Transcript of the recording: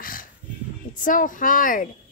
It's so hard.